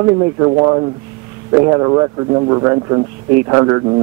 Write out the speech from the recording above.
Moneymaker won. They had a record number of entrants, 800.